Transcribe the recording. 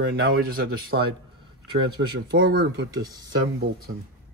And now we just have to slide transmission forward and put the Sembleton.